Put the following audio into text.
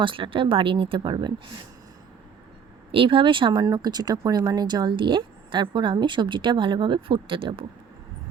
মশলাটা বাড়িয়ে নিতে পারবেন। এইভাবে সামান্য কিছুটা পরিমাণে জল দিয়ে তারপর আমি সবজিটা ভালোভাবে ফুটতে দেব।